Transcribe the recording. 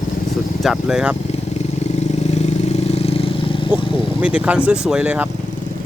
สุดจัดเลยครับ โอ้โห มีแต่คันสวยๆเลยครับ